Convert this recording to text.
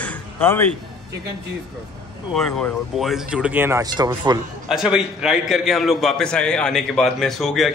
हाँ भाई, chicken cheese को। ओए होए होए, बॉयज जुड़ गए नाश्तों पे फुल। अच्छा भाई, राइड करके हम लोग वापस आए, आने के बाद मैं सो गया।